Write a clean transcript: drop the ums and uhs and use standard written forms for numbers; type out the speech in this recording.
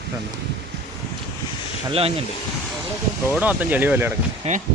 നല്ല മഞ്ഞുണ്ട്. റോഡ് മൊത്തം ചെളി പോലെ കിടക്കുന്നത്.